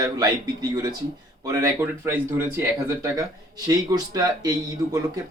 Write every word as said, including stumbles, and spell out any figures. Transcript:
Live বিক্রি করেছি, পরে রেকর্ডেড প্রাইস ধরেছি এক হাজার টাকা। সেই কোর্সটা এই ঈদ উপলক্ষে।